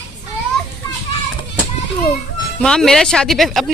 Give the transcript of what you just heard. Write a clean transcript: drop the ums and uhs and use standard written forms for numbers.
माँ मेरा शादी पे अपनी।